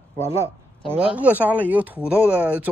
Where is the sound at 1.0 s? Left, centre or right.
Centre.